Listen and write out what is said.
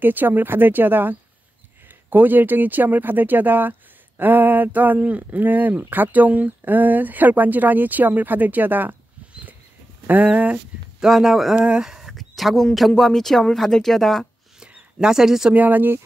치험을 받을지어다. 고지혈증이 치험을 받을지어다. 또한 각종 혈관 질환이 치험을 받을지어다. 또 하나 자궁 경부암이 치험을 받을지어다. 나사렛 하나님.